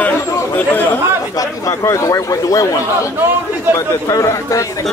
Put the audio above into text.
My car is the white one. But the Toyota.